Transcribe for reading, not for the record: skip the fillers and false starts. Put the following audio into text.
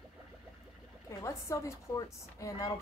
Okay, let's sell these plorts, and that'll